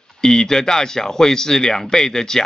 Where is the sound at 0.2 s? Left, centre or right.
Centre.